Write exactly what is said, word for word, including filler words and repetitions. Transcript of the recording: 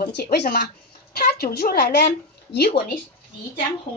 去，為什麼？它煮出來呢？如果你只將紅。